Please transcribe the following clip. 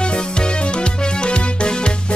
(no speech)